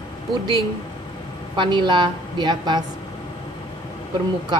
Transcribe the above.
puding vanila di atas permukaan.